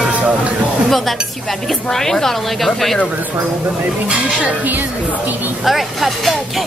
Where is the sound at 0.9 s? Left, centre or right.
Centre.